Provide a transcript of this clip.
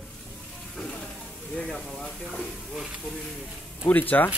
Курица.